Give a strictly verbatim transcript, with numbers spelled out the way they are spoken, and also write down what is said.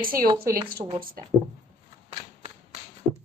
See your feelings towards them.